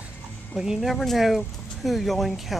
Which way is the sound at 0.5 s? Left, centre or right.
Centre.